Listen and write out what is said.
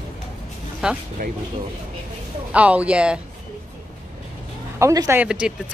Huh? The labels off. Oh, yeah. I wonder if they ever did the